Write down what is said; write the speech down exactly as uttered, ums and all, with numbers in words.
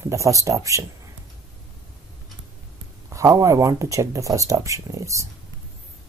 The first option. How I want to check the first option is,